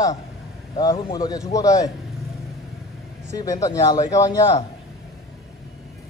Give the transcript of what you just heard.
Đây, hút mùi nội địa Trung Quốc đây. Ship đến tận nhà lấy các bác nhá.